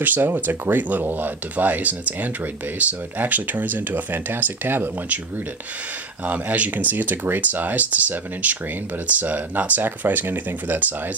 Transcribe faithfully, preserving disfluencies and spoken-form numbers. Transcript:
Or so. It's a great little uh, device, and it's Android based, so it actually turns into a fantastic tablet once you root it. Um, as you can see, it's a great size. It's a seven inch screen, but it's uh, not sacrificing anything for that size.